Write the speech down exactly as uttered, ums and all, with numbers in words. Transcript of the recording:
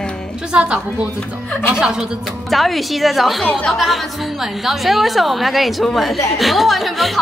就是要找果果这种，找小秋这种，找雨熙这种。我都跟他们出门，你知道？所以为什么我们要跟你出门？我都完全不用。